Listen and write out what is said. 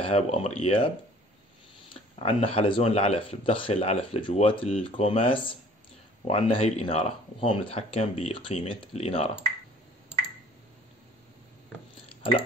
ذهاب وأمر إياب. عندنا حلزون العلف اللي بدخل العلف لجوات الكوماس، وعندنا هي الإنارة، وهون بنتحكم بقيمة الإنارة. هلا.